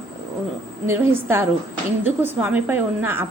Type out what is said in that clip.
నిర్వహిస్తారు. ఇందుకు స్వామిపై ఉన్న.